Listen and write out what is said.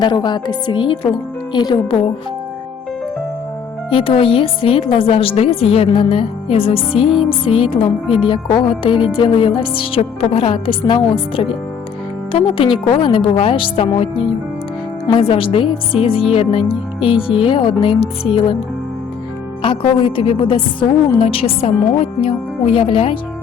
Дарувати світло і любов. І твоє світло завжди з'єднане із усім світлом, від якого ти відділилась, щоб погратись на острові. Тому ти ніколи не буваєш самотньою. Ми завжди всі з'єднані і є одним цілим. А коли тобі буде сумно чи самотньо, уявляй,